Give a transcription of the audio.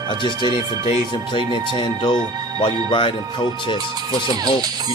I just stayed in for days and played Nintendo while you ride and protest for some hope. You